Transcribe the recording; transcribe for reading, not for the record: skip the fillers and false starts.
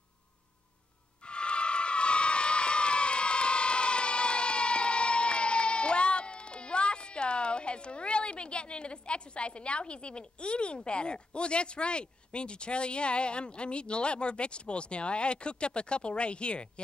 Well, Roscoe has really been getting into this exercise, and now he's even eating better. Oh, that's right, Ranger Charlie. Yeah, I'm eating a lot more vegetables now. I cooked up a couple right here.